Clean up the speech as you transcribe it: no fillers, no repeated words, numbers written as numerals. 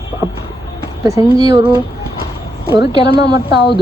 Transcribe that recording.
இப்போ செஞ்சு ஒரு கிழமை மட்டும் ஆகுது.